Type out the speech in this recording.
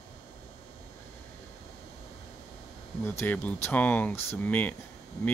Military blue tongue, cement.